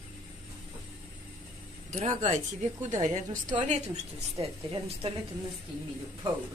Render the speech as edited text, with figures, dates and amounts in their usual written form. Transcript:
Дорогая, тебе куда? Рядом с туалетом, что ли, ставить? Рядом с туалетом носки не видел.